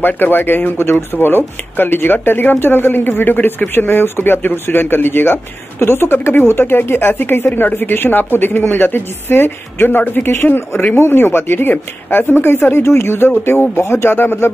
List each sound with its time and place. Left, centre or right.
0.0 s speech: left